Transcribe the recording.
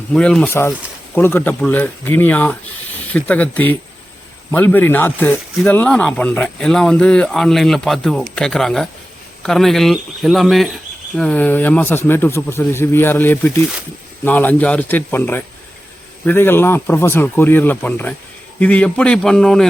முயல் மசால், கொழுக்கட்டை புல், Guinea, சித்தகத்தி, mulberry நாற்று இதெல்லாம் நான் பண்ணுறேன். எல்லாம் வந்து ஆன்லைனில் பார்த்து கேட்குறாங்க. கரணைகள் எல்லாமே MSS Mettur super service, VRL, APT 4, 5, 6 state பண்ணுறேன். விதைகள்லாம் ப்ரொஃபஷனல் கொரியரில் பண்ணுறேன். இது எப்படி பண்ணணும்னு.